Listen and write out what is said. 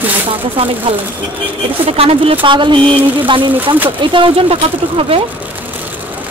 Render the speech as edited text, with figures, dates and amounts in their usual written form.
আমার কাছে অনেক ভালো লাগছে। এটার সাথে কানের দুলের পাওয়া গেলে নিয়ে নিজে বানিয়ে নিতাম। তো এটার ওজনটা কতটুকু হবে?